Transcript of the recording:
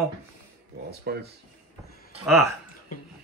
A lot of spice. Ah.